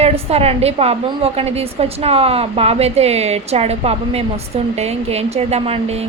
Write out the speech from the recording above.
ఏడుస్తారండి పాపం. ఒకరిని తీసుకొచ్చిన బాబు అయితే ఏడ్చాడు పాపం మేము వస్తుంటే. ఇంకేం చేద్దామండి.